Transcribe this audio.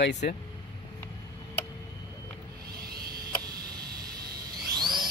इसे।